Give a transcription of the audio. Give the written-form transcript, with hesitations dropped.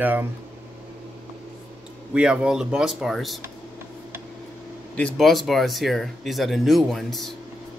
We have all the bus bars. These bus bars here, these are the new ones.